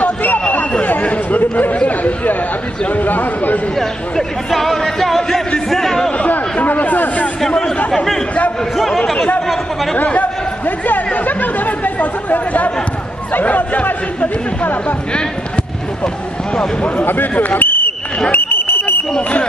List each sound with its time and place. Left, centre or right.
0.0 s a sound: left
1.0 s chatter: left
1.4 s chatter: left
2.9 s speech: left
3.7 s a sound: centre
5.7 s chatter: centre
6.6 s a sound: left
7.4 s chatter: centre
10.0 s a sound: left
11.1 s chatter: left
13.3 s speech: left
17.0 s speech: left
17.6 s basketball bounce: left
18.3 s smoke detector: left